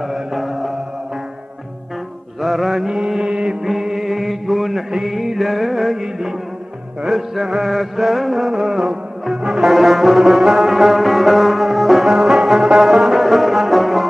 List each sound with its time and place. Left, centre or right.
0.0 s music: centre
2.4 s mantra: centre
3.2 s mantra: right
3.6 s chant: centre
4.9 s music: centre
7.1 s mantra: centre